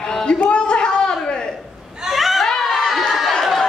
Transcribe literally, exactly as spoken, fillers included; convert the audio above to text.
You boil the hell out of it.